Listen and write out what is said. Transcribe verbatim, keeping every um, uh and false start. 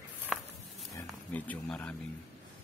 Yan, medyo maraming.